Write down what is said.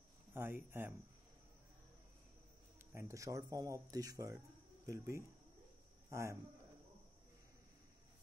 I am. And the short form of this word will be I am.